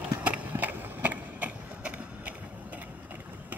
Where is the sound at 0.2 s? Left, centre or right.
Centre.